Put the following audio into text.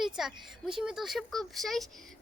Ulica. Musimy to szybko przejść.